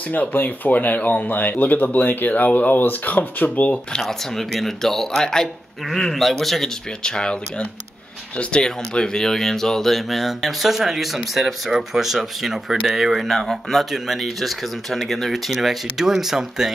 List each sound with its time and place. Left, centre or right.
0.1 s speech: left
4.0 s speech: centre
7.0 s speech: centre